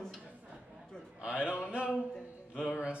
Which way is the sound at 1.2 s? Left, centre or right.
Right.